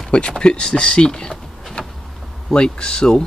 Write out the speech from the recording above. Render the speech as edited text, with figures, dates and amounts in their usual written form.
which puts the seat like so.